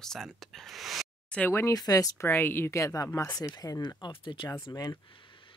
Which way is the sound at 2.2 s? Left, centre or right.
Left.